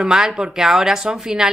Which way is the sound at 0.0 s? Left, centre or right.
Centre.